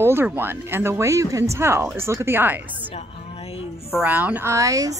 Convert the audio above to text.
Older one. And the way you can tell is look at the eyes. The eyes. Brown eyes.